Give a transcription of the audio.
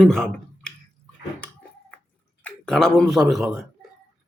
ভাব, কাটা পর্যন্ত চাপে খাওয়া যায়।